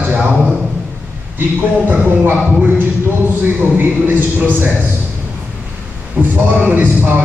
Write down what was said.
De aula e conta com o apoio de todos os envolvidos neste processo. O Fórum Municipal